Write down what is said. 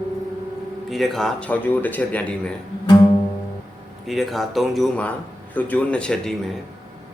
ပြီးတဲ့အခါ6ကြိုးတစ်ချက်ပြန်တီးမယ်။ပြီးတဲ့အခါ3ကြိုးမှာလွှတ်ကြိုးနှစ်ချက်တီးမယ်။